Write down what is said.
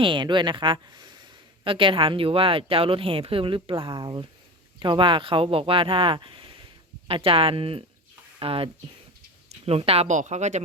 ห่ด้วยนะคะ แล้วแกถามอยู่ว่าจะเอารถแห่เพิ่มหรือเปล่า เพราะว่าเขาบอกว่าถ้า อาจารย์ หลวงตาบอกเขาก็จะ